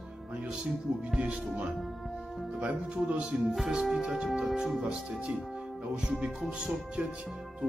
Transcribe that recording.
and your simple obedience to man. The Bible told us in 1 Peter chapter 2 verse 13 that we should become subject to